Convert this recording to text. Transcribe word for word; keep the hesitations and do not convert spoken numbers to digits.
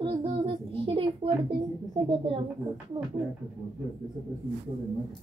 Los dos es ligero y fuerte. Cállate la boca. No. Traje, por suerte, se presurizó de nuevo.